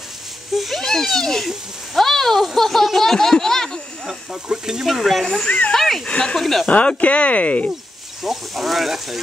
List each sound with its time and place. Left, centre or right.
0.6 s a sound: centre
0.8 s a child's voice: centre
4.1 s speech: centre
4.8 s speech: centre
5.2 s a child's voice: centre
6.0 s speech: left
6.3 s speech: centre
6.7 s speech: left
8.2 s speech: centre